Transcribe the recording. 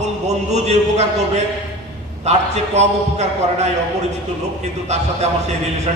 বন্ধু যে উপকার করবে তার চেয়ে কম উপকার করে না এই অপরিচিত লোক, কিন্তু তার সাথে আমার সেই রিলেশন।